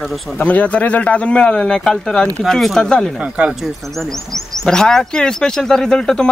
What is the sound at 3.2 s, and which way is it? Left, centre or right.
Speech, right.